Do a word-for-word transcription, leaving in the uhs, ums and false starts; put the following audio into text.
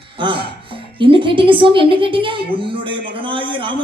ஆ, என்ன கேட்டீங்க சுவாமி, என்ன கேட்டீங்க? உன்னுடைய மகனாகி ராம.